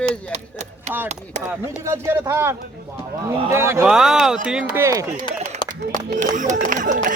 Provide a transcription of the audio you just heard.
Musical চেয়ারে third. Wow, তিনটে।